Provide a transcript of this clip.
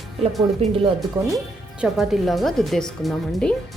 ఇలా పొడిపిండిలో అద్దుకొని చపాతీలాగా దుద్దేసుకుందామండి.